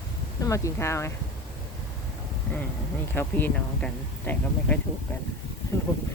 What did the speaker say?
ต้องมากินข้าวไง นี่เขาพี่น้องกัน แต่ก็ไม่ค่อยถูกกัน